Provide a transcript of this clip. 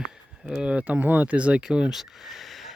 там гонитесь за якимось.